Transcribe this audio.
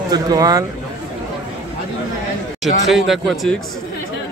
Le Coral. Chez Trade Aquatics.